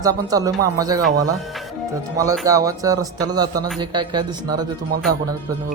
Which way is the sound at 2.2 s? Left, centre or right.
Centre.